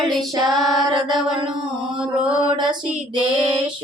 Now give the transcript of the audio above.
ಶಾರದವನು road Siddeshwara.